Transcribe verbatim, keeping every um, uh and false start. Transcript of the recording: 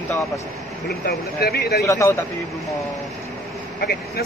Tahu apa sih. Belum tahu. Tapi dari Sudah tahu tapi belum mau. Oke. Nah,